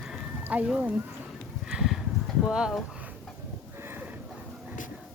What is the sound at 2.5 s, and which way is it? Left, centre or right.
Speech, centre.